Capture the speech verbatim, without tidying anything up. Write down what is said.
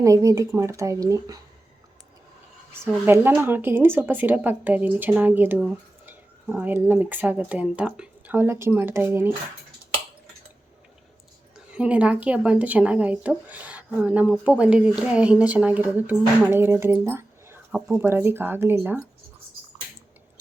ನೈವೇದ್ಯಕ್ಕೆ ಮಾಡ್ತಾಯಿದ್ದೀನಿ. ಸೊ ಬೆಲ್ಲನ ಹಾಕಿದ್ದೀನಿ, ಸ್ವಲ್ಪ ಸಿರಪ್ ಹಾಕ್ತಾಯಿದ್ದೀನಿ, ಚೆನ್ನಾಗಿ ಅದು ಎಲ್ಲ ಮಿಕ್ಸ್ ಆಗುತ್ತೆ ಅಂತ. ಅವಲಕ್ಕಿ ಮಾಡ್ತಾಯಿದ್ದೀನಿ. ನಿನ್ನೆ ರಾಖಿ ಹಬ್ಬ ಅಂತೂ ಚೆನ್ನಾಗಾಯಿತು. ನಮ್ಮ ಅಪ್ಪು ಬಂದಿದ್ದಿದ್ರೆ ಇನ್ನೂ ಚೆನ್ನಾಗಿರೋದು. ತುಂಬ ಮಳೆ ಇರೋದ್ರಿಂದ ಅಪ್ಪು ಬರೋದಕ್ಕಾಗಲಿಲ್ಲ.